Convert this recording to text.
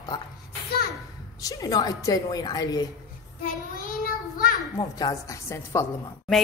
Sun. شنو نوع التنوين عليه؟ تنوين الضم. ممتاز، أحسنت، تفضل ماما.